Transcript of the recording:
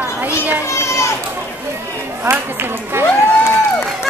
Ahí ya. Ahora que se les cae.